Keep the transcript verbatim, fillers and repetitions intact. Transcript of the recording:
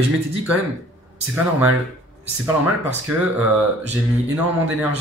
Et je m'étais dit quand même, c'est pas normal. C'est pas normal parce que euh, j'ai mis énormément d'énergie.